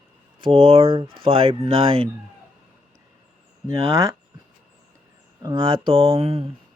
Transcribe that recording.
4 5 9. Nya ang atong.